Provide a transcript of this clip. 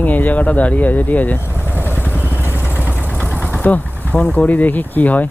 এই জায়গাটা দাঁড়িয়ে আছে, ঠিক আছে। তো ফোন করি দেখি কি হয়।